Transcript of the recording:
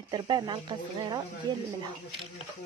ربع معلقه صغيرة ديال الملح.